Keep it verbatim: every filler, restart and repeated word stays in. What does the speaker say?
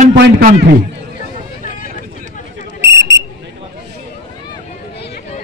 Point Kamthi.